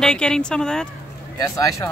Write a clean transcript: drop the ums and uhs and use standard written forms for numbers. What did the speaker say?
They getting some of that? Yes, I shall.